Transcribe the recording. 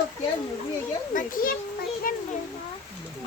Gelmiyor, buraya gelmiyor. Bakayım, bakayım.